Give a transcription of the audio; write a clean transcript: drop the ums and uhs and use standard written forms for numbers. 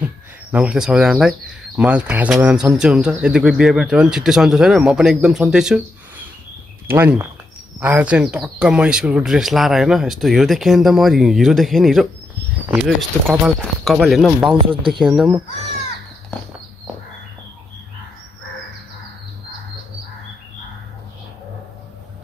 नमस्ते सबैजनालाई। मलाई थाहा छ सबैजना सन्चै हुन्छ। यदि कोही बिहे छ भने छिट्टै सन्चो छैन, म पनि एकदम सन्चै छु। अनि आज चाहिँ टक्क म स्कुलको ड्रेस लाएर होइन यस्तो हिरो देखेँ नि त, म हिरो देखेँ नि, हिरो यस्तो कपाल हेर्न बाउन्सर देखेँ नि त म।